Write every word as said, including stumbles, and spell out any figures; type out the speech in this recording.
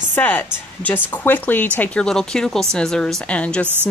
Set, just quickly take your little cuticle scissors and just snip.